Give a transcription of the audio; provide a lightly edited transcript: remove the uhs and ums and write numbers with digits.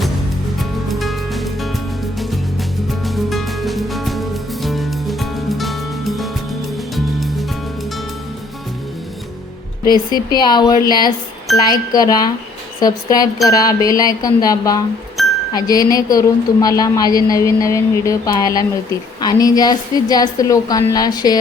Recipe आवडल्यास like करा, subscribe करा, बेल आयकन दाबा, जेणेकरून तुम्हाला माझे नवीन नवीन व्हिडिओ पाहायला मिळतील आणि जास्तीत जास्त लोकांना शेअर.